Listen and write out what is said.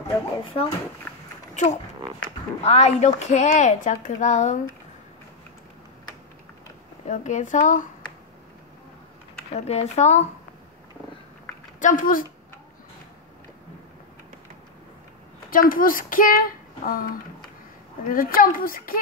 여기서 쪽. 아, 이렇게. 자, 그 다음 여기에서 점프 스킬. 아, 여기서 점프 스킬.